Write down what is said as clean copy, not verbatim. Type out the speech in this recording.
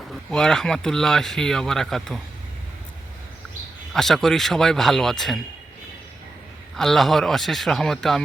ওয়া রাহমাতুল্লাহি ওয়া বারাকাতু। আশা করি সবাই ভালো আছেন। আল্লাহর অশেষ রহমতে আমি।